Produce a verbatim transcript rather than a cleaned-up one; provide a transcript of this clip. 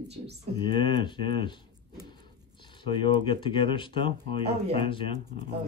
Teachers. Yes, yes. So you all get together still? All your Oh, yeah. friends, yeah? Oh,